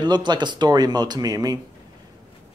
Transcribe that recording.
It looked like a story mode to me.